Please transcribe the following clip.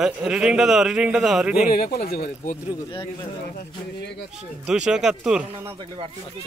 রিডিংটা দাও, রিডিংটা দাও, রিডিং 271।